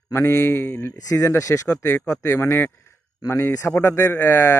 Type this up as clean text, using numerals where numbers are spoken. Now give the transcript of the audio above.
মানে সিজনটা শেষ করতে করতে মানে মানে সাপোর্টারদের।